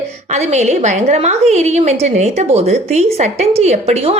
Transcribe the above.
அது மேலே பயங்கரமாக எரியும் என்று நினைத்த போது தீ சட்டென்று எப்படியோ